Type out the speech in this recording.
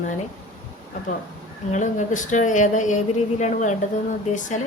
ഞാൻ. അപ്പോൾ നിങ്ങൾക്ക് ഇഷ്ടം ഏത് രീതിയിലാണ് വേണ്ടതെന്ന് ഉദ്ദേശിച്ചാൽ.